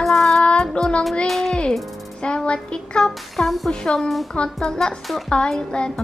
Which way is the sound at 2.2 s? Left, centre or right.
Left.